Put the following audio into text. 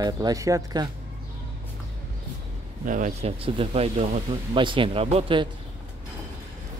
Площадка. Давайте отсюда пойду. Вот бассейн работает.